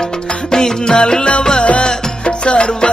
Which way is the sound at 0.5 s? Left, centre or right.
Centre.